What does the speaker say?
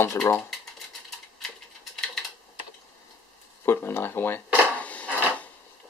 Comfortable. Put my knife away.